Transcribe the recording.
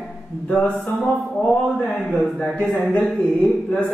The sum of all the angles, that is angle A plus